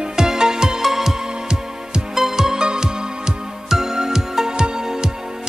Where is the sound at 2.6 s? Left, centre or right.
Right.